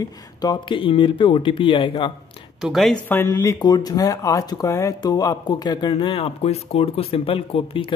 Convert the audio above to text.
तो आपके ईमेल पे OTP आएगा। तो guys finally code जो है आ चुका है। तो आपको क्या करना है, आपको इस कोड को सिंपल कॉपी।